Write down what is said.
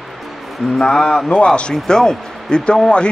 No aço. Então a gente